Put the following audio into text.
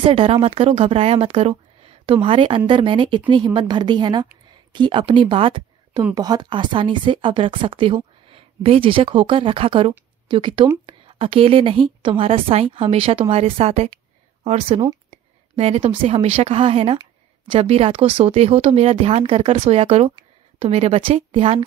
से डरा मत करो, घबराया मत करो। तुम्हारे अंदर मैंने इतनी हिम्मत भर दी है ना कि अपनी बात तुम बहुत आसानी से अब रख सकते हो। बेझिझक होकर रखा करो, क्योंकि तुम अकेले नहीं, तुम्हारा साईं हमेशा तुम्हारे साथ है। और सुनो, मैंने तुमसे हमेशा कहा है ना, जब भी रात को सोते हो तो मेरा ध्यान कर कर सोया करो। तो मेरे बच्चे ध्यान।